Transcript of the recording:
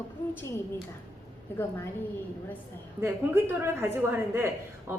풍징입니다. 이거 많이 놀았어요. 네, 공깃돌을 가지고 하는데.